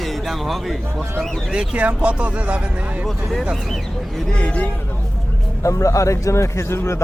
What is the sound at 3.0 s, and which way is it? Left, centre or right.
Speech, centre.